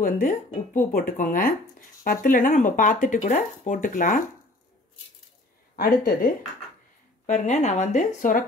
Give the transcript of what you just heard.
வந்து உப்பு போட்டுக்கோங்க. பத்தலைன்னா நம்ம பார்த்துட்டு கூட போட்டுக்கலாம். அடுத்தது பாருங்க, நான் வந்து சொர